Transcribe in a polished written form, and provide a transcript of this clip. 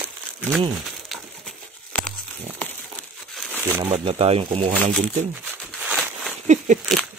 Tinamad na tayong kumuha ng gunting.